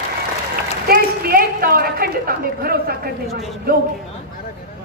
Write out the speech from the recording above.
देश की एकता और अखंडता में भरोसा करने वाले लोग हैं।